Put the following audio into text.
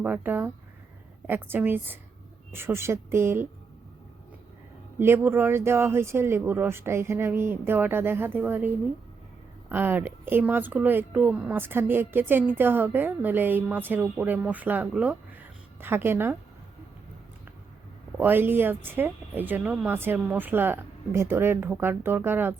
বাটা, 1 চামচ সর্ষের তেল, লেবুর রস দেওয়া হয়েছে। লেবুর রসটা এখানে আমি দেওয়াটা দেখাতে পারিনি। আর এই মাছগুলো একটু মাঝখান দিয়ে কেচে নিতে হবে, নইলে এই মাছের উপরে মশলাগুলো থাকে না, অয়েলি আছে, এই জন্য মাছের মশলা ভেতরে ঢোকার দরকার আছে।